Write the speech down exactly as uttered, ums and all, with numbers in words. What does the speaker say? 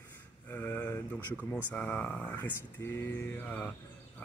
Euh, donc je commence à réciter, à,